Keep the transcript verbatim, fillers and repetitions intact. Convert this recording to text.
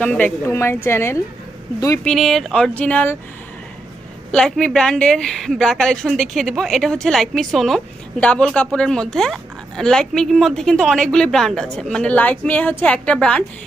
Welcome back to my channel. দুই পিনের original Likeme ব্র্যান্ডের ব্রা কালেকশন দেখিয়ে দেবো। এটা হচ্ছে লাইকমি সোনো, ডাবল কাপড়ের মধ্যে। লাইকমির মধ্যে কিন্তু অনেকগুলি ব্র্যান্ড আছে, মানে লাইকমি হচ্ছে একটা ব্র্যান্ড।